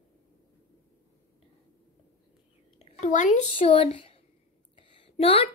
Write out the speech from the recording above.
One should not.